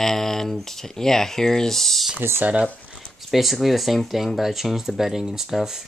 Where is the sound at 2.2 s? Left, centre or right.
Right.